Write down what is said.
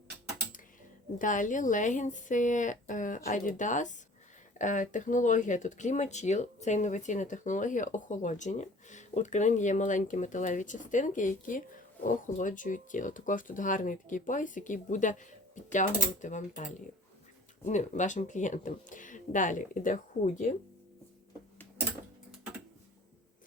Далі легінси Adidas. Технологія тут ClimaChill, це інноваційна технологія охолодження. У тканині є маленькі металеві частинки, які охолоджують тіло. Також тут гарний такий пояс, який буде підтягувати вам талію. Ну, вашим клієнтам. Далі йде худі.